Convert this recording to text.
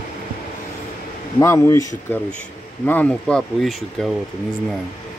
Маму ищут, короче. Маму, папу ищут кого-то, не знаю.